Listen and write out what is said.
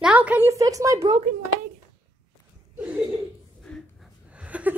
Now, can you fix my broken leg?